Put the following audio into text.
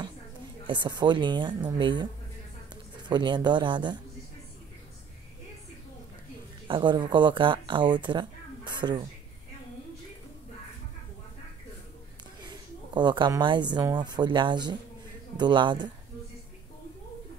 Essa folhinha no meio, folhinha dourada. Agora eu vou colocar a outra flor. Vou colocar mais uma folhagem do lado.